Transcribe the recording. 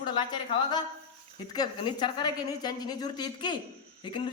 पुढं लाचारी खावा का? इतकं नीच सरकार आहे की नीच, यांची नीच वृत्ती इतकी.